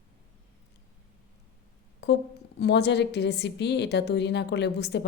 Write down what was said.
খুব মজার একটি রেসিপি, এটা তৈরি না করলে বুঝতে